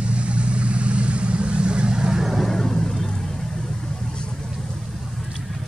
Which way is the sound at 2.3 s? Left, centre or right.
Centre.